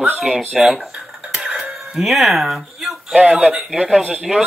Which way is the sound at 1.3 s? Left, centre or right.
Right.